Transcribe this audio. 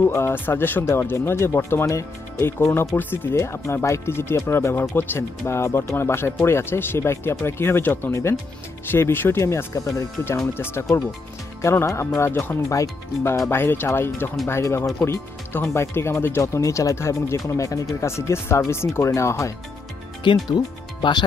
Suggestion দেওয়ার জন্য যে বর্তমানে এই করোনা পরিস্থিতিতে আপনার বাইকটি যেটি আপনারা ব্যবহার করছেন বা বর্তমানে বাসায় পড়ে আছে, সেই বাইকটি আপনারা কীভাবে যত্ন নেবেন সেই বিষয়টি আমি আজকে আপনাদের একটু জানানোর চেষ্টা করব। কেননা আমরা যখন বাইক বা বাইরে চালাই, যখন বাইরে ব্যবহার করি, তখন বাইকটিকে আমাদের যত্ন নিয়ে চালাতে হয় এবং যে কোনো মেকানিকের কাছে গিয়ে সার্ভিসিং করে নেওয়া হয়। কিন্তু বাসায়